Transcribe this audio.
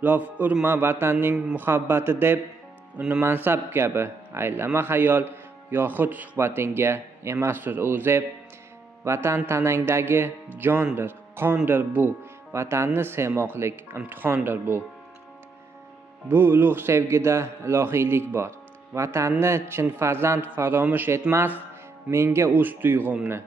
Lof urma vatanning muhabbati deb, uni mansab kabi aylama xayol, yoxud suhbatingga emasdur u zeb. Vatan tanangdagi jondir, qondir bu, vatanni sevmoqlik imtihondir bu. Bu ulug' sevgida ilohiylik bor. Vatanni chin farzand faromush etmas, menga o'z tuyg'umni.